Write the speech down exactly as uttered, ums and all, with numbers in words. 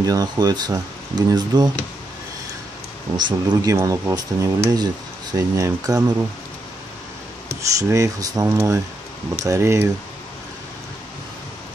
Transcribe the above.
Где находится гнездо, потому что другим оно просто не влезет. Соединяем камеру, шлейф основной, батарею.